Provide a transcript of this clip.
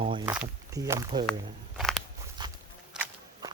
อยนะครับ ที่อำเภอนะ